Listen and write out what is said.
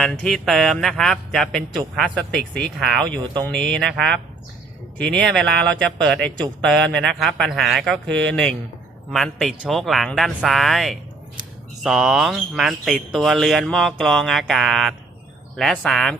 ที่เติมนะครับจะเป็นจุกพลาสติกสีขาวอยู่ตรงนี้นะครับ ทีนี้เวลาเราจะเปิดไอ้จุกเติมเนี่ยนะครับ ปัญหาก็คือ 1. มันติดโช้คหลังด้านซ้าย 2. มันติดตัวเรือนหม้อกรองอากาศ และ 3.